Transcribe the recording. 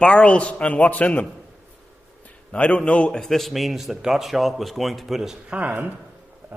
Barrels and what's in them. Now, I don't know if this means that Gottschalk was going to put his hand